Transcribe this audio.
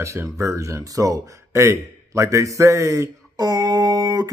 Version. So, hey, like they say, okay.